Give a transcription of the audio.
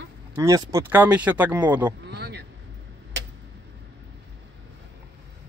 Nie spotkamy się tak młodo. No nie.